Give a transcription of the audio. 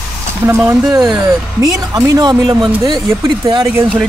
இப்போ நம்ம வந்து மீன் அமினோ அமிலம் வந்து எப்படி தயாரிக்கிறதுன்னு சொல்லிட்டு.